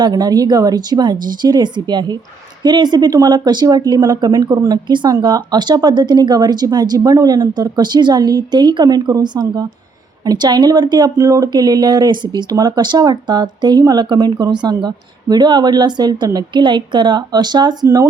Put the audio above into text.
लागणार ही गवारीची भाजीची रेसिपी आहे. ही रेसिपी तुम्हाला कशी वाटली मला कमेंट करून नक्की सांगा. अशा पद्धतीने गवारीची भाजी बनवल्यानंतर कशी झाली तेही कमेंट करून सांगा आणि चॅनलवरती अपलोड केलेल्या रेसिपीज तुम्हाला कशा वाटतात तेही मला कमेंट करून सांगा. व्हिडिओ आवडला असेल तर नक्की लाईक करा. अशाच नव